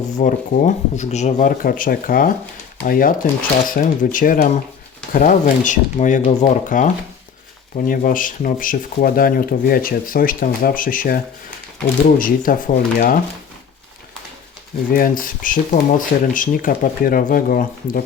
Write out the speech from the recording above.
W worku zgrzewarka czeka, a ja tymczasem wycieram krawędź mojego worka, ponieważ no, przy wkładaniu to wiecie, coś tam zawsze się ubrudzi ta folia, więc przy pomocy ręcznika papierowego do